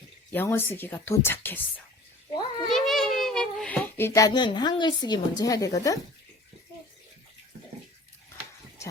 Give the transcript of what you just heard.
영어 쓰기가 도착했어. 예! 일단은 한글 쓰기 먼저 해야 되거든. 자,